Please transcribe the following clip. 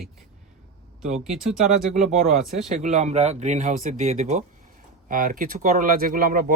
তো কিছু চারা যেগুলো বড় আছে সেগুলো আমরা গ্রিন হাউসে দিয়ে দেব, আর কিছু করলা যেগুলো আমরা